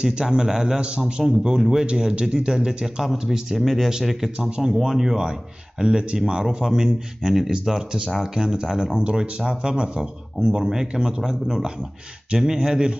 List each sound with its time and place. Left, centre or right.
0.0 s a man's voice: centre
3.5 s speech: centre
4.4 s speech: right
4.7 s a man's voice: centre
9.0 s a man's voice: right